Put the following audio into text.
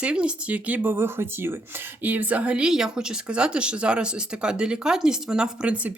Який би ви хотіли. І взагалі я хочу сказати, що зараз ось така делікатність, вона, в принципі,